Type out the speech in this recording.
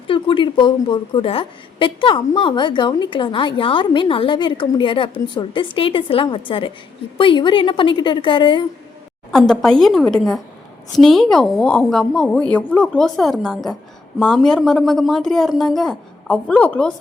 கூட்டிகிட்டு போகும்போது கூட பெத்த அம்மாவை கவனிக்கலைன்னா யாருமே நல்லாவே இருக்க முடியாது அப்படின்னு சொல்லிட்டு ஸ்டேட்டஸ் எல்லாம் வச்சார். இப்போ இவர் என்ன பண்ணிக்கிட்டு இருக்காரு? அந்த பையனை விடுங்க, ஸ்னேகாவும் அவங்க அம்மாவும் எவ்வளோ க்ளோஸாக இருந்தாங்க. மாமியார் மருமக மாதிரியாக இருந்தாங்க. அவ்வளோ க்ளோஸ்.